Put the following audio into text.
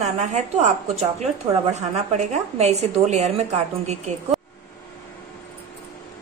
बनाना है तो आपको चॉकलेट थोड़ा बढ़ाना पड़ेगा। मैं इसे 2 लेयर में काटूंगी केक को।